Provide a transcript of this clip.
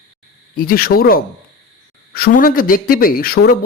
এই যে সৌরভ। সুমনাকে দেখতে পেয়ে সৌরভ।